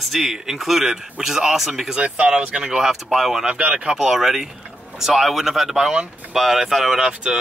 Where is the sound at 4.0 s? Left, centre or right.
Centre.